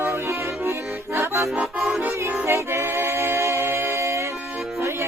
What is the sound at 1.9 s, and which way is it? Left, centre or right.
Music, right.